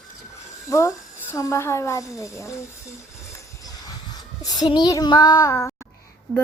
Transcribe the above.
Bu sonbahar vibe veriyor. Seni yerim ha.